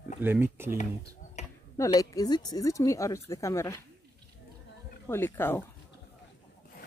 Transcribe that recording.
Let me clean it. No, like, is it me or it's the camera? Holy cow.